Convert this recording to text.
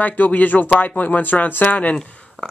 Dolby Digital 5.1 surround sound, and